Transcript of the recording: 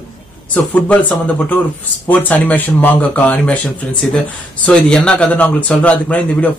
So football சம்பந்தப்பட்ட ஒரு sports animation மாங்கா அனிமேஷன் ஃப்ரெண்ட்ஸ் இது. ஸோ இது என்ன கதை நான் உங்களுக்கு சொல்றேன். அதுக்கு முன்னாடி இந்த வீடியோ.